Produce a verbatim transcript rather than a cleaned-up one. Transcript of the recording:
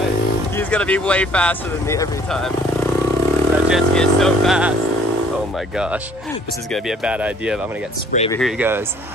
He's gonna be way faster than me every time. That jet ski is so fast. Oh my gosh. This is gonna be a bad idea, but I'm gonna get sprayed, but here he goes.